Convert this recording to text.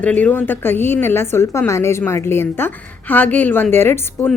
ಅದರಲ್ಲಿರುವಂಥ ಕಹಿನೆಲ್ಲ ಸ್ವಲ್ಪ ಮ್ಯಾನೇಜ್ ಮಾಡಲಿ ಅಂತ. ಹಾಗೆ ಇಲ್ಲಿ ಒಂದೆರಡು ಸ್ಪೂನ್.